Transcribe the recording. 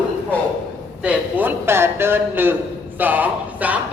6 7หมุน8เดิน1 2 3